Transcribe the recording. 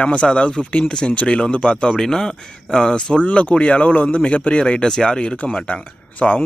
ஃபேமஸாக, அதாவது 15th செஞ்சுரியில் வந்து பார்த்தோம் அப்படின்னா சொல்லக்கூடிய அளவில் வந்து மிகப்பெரிய ரைட்டர்ஸ் யாரும் இருக்க மாட்டாங்க. ஸோ அவங்க